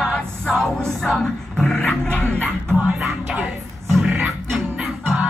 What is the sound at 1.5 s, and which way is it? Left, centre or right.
Dog, centre.